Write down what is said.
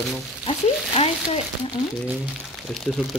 ¿Ah, sí? Ah, este. Sí, este es otro.